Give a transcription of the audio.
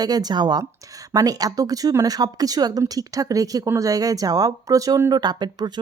জায়গায় যাওয়া মানে এত কিছু, মানে সব কিছু একদম ঠিকঠাক রেখে কোনো জায়গায় যাওয়া প্রচণ্ড টাফের।